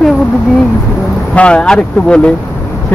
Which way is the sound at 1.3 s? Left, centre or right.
Centre.